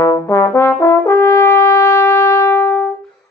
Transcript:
(no speech)